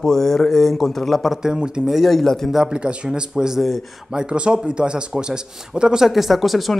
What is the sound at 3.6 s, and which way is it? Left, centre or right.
Speech, centre.